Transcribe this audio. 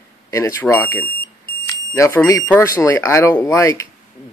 And it's rocking. Now for me personally, I don't like